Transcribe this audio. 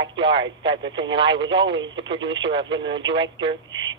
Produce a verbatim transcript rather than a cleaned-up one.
Backyard type of thing, and I was always the producer of them and the director.